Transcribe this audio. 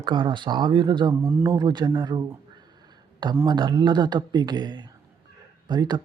ಪ್ರಕಾರ 1300 ಜನರು ತಮ್ಮದಲ್ಲದ ತಪ್ಪಿಗೆ.